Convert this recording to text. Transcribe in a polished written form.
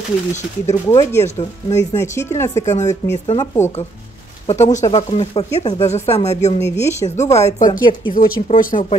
Вещи и другую одежду, но и значительно сэкономит место на полках, потому что в вакуумных пакетах даже самые объемные вещи сдуваются. Пакет из очень прочного